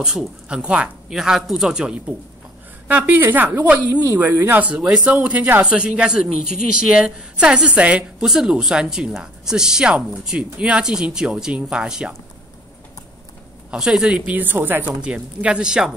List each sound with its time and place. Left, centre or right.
0.0 s speech: centre
2.9 s a woman's voice: right
3.9 s a woman's voice: right
4.2 s speech: right; by 12.1 s centre
13.7 s speech: centre
14.3 s a woman's voice: right; by 15.9 s centre